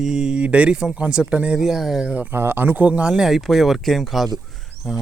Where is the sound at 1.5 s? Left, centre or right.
Centre.